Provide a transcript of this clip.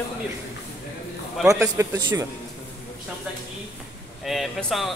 Qual a tua expectativa? Estamos aqui. Pessoal,